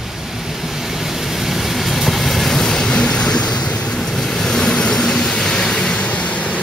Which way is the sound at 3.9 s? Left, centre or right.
Centre.